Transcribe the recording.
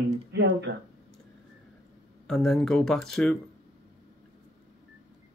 Delta. And then go back to.